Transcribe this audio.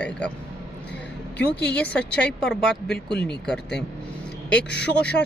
जाएगा, क्योंकि ये सच्चाई पर बात बिल्कुल नहीं करते। एक शोशा।